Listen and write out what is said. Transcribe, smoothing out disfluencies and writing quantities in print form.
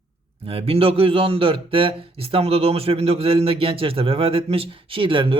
1914'te İstanbul'da doğmuş ve 1950'de genç yaşta vefat etmiş. Şiirlerinde